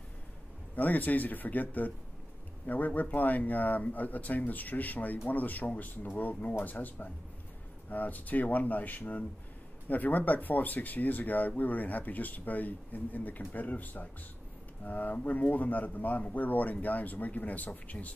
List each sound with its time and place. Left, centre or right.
0.7 s speech: left